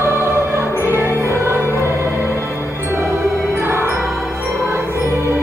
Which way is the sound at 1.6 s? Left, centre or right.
Left.